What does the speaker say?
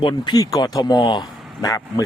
บนพี่กทมนะครับมือ